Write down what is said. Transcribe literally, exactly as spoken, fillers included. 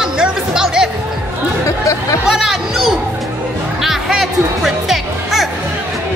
I'm nervous about everything. But I knew I had to protect her.